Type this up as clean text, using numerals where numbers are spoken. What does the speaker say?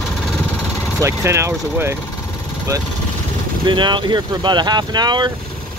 It's like 10 hours away, but been out here for about a half an hour.